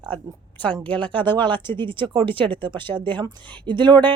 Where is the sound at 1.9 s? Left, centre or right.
Right.